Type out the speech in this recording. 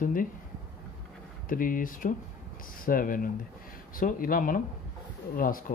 ఉంది? 3:7 ఉంది. సో ఇలా మనం రాసుకోవాలి.